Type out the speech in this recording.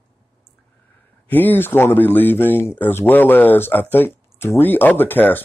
He's going to be leaving, as well as, I think, three other cast